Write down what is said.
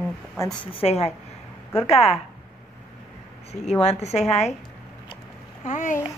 Wants to say hi. Gurkha, you want to say hi? Hi.